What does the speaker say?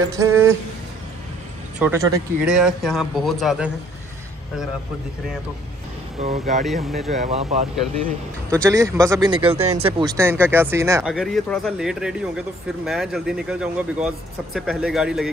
थे छोटे छोटे कीड़े हैं यहाँ, बहुत ज़्यादा हैं, अगर आपको दिख रहे हैं तो। गाड़ी हमने जो है वहाँ पार्क कर दी थी। तो चलिए बस अभी निकलते हैं, इनसे पूछते हैं इनका क्या सीन है। अगर ये थोड़ा सा लेट रेडी होंगे तो फिर मैं जल्दी निकल जाऊँगा, because सबसे पहले गाड़ी लगेगी।